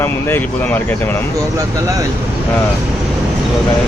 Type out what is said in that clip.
ముందే వెళ్ళిపోదాం వరకు అయితే మనం. 2 o'clock కల్లా వెళ్ళిపోతాం. 2.